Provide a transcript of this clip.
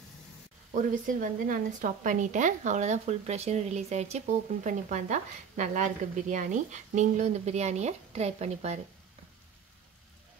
ஒரு விசில் வந்து நான் ஸ்டாப் பண்ணிட்டேன். அவ்வளோதான், ஃபுல் ப்ரெஷரும் ரிலீஸ் ஆகிடுச்சு. இப்போ ஓப்பன் பண்ணி பார்த்தா நல்லாயிருக்கு பிரியாணி. நீங்களும் இந்த பிரியாணியை ட்ரை பண்ணி பாருங்க.